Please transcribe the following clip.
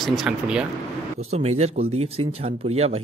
सिंह छानपुरिया। दोस्तों, मेजर कुलदीप सिंह छानपुरिया वही